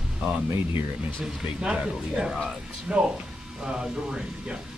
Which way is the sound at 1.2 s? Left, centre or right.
Centre.